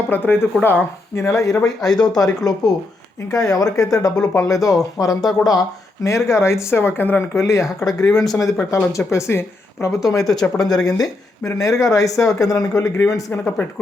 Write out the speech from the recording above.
ప్రతి రైతు కూడా ఈ నెల 25వ తారీఖు లోపు ఇంకా ఎవరికైతే డబ్బులు పడలేదో వారంతా కూడా నేరుగా రైతు సేవా కేంద్రానికి వెళ్ళి అక్కడ గ్రీవెన్స్ అనేది పెట్టాలని చెప్పేసి ప్రభుత్వం అయితే చెప్పడం జరిగింది. మీరు నేరుగా రైతు సేవా కేంద్రానికి వెళ్ళి గ్రీవెన్స్ కనుక.